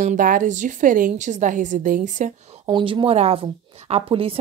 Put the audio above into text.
Andares diferentes da residência onde moravam. A polícia.